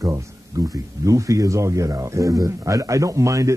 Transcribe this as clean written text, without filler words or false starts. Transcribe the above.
Goofy. Goofy as all get out. Is it? I don't mind it.